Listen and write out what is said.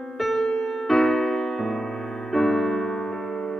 (no speech)